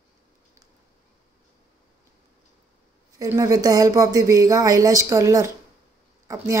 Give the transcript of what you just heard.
फिर मैं with the help of the Vega eyelash curler अपनी।